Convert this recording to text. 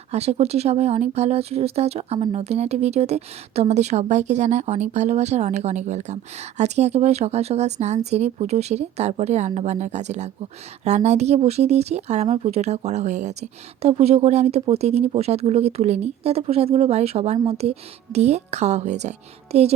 আশা করছি সবাই অনেক ভালো আছো, সুস্থ আছো। আমার নতুন একটি ভিডিওতে তোমাদের সবাইকে জানাই অনেক ভালোবাসার অনেক অনেক welcome. আজকে একেবারে সকাল সকাল স্নান সেরে পুজো সেরে তারপরে রান্নাবান্নার কাজে লাগবো। রান্নার দিকে বসিয়ে দিয়েছি আর আমার পুজোটাও করা হয়ে গেছে। তো পুজো করে আমি তো প্রতিদিনই প্রসাদগুলোকে তুলে নিই, যাতে প্রসাদগুলো বাড়ির সবার মধ্যে দিয়ে খাওয়া হয়ে যায়। তো এই যে।